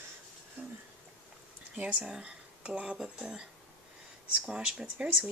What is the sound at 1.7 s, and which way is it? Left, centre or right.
Speech, right.